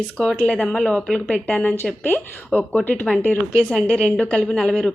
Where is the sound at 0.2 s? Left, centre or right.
Centre.